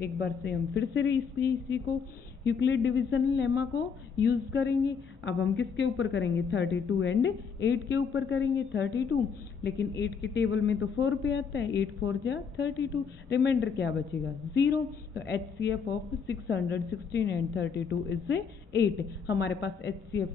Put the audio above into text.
एक बार से हम फिर से इसी को Euclid division lemma को यूज करेंगे। अब हम किसके ऊपर करेंगे, 32 एंड 8 के ऊपर करेंगे। 32, लेकिन 8 के टेबल में तो 4 पे आता है, 8 4 जा 32, रिमाइंडर क्या बचेगा, 0। तो HCF of 616 and 32 is 8। हमारे पास HCF।